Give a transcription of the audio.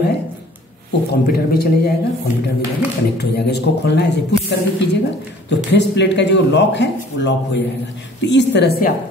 है वो कंप्यूटर में चले जाएगा, कंप्यूटर में जाके कनेक्ट हो जाएगा। इसको खोलना है, ऐसे पुश करके कीजिएगा तो फेस प्लेट का जो लॉक है वो लॉक हो जाएगा। तो इस तरह से आप।